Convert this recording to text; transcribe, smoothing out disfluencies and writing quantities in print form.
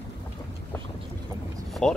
Far.